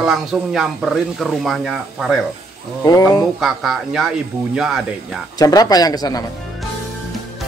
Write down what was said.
Langsung nyamperin ke rumahnya Farel. Ketemu kakaknya, ibunya, adiknya. Jam berapa yang ke sana, Mas?